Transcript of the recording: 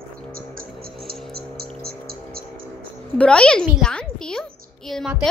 Bro, ¿y el Milán, tío? ¿Y el Mateo?